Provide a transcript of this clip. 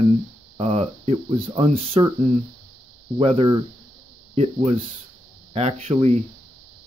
It was uncertain whether it was actually